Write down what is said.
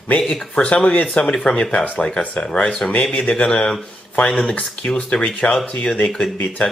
For some of you, it's somebody from your past, like I said, right? So maybe they're gonna find an excuse to reach out to you. They could be